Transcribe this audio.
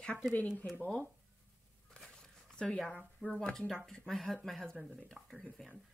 Captivating Cable. So yeah, we're watching Doctor. My husband's a big Doctor Who fan.